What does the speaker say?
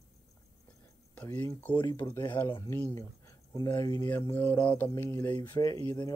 También Cori protege a los niños, una divinidad muy adorada también en Ile Ife, y he tenido